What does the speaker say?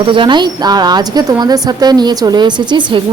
জানাই। আর আজকে তোমাদের সাথে নিয়ে চলে এসেছি সেগুন।